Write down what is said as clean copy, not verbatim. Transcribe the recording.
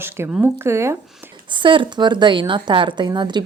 Муки, сир твердий натертий на